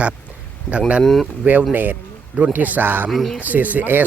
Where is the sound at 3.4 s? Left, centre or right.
Right.